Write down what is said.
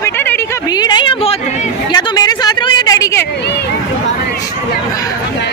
बेटा डैडी का भीड़ है यहाँ बहुत, या तो मेरे साथ रहो या डैडी के।